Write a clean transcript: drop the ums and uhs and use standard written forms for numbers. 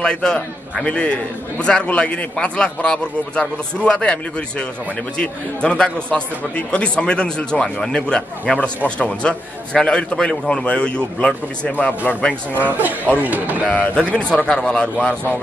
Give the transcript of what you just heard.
त हामीले उपचारको लागि नै 5 लाख बराबरको उपचारको त सुरुवातै हामीले गरिसकेको छौँ भनेपछि जनताको स्वास्थ्यप्रति कति संवेदनशील छौँ हामी भन्ने कुरा यहाँबाट स्पष्ट हुन्छ। त्यस कारणले अहिले तपाईँले उठाउनुभयो यो ब्लडको विषयमा, ब्लड ब्याङ्कसँग अरू जति पनि सरकारवालाहरू उहाँहरूसँग।